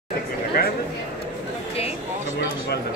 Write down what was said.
Αυτό που να κάνετε. Θα μπορείτε να το βάλετε.